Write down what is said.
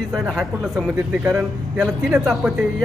आणि हा कुठला संबंधित नाही, कारण याला तीनच अपत्य.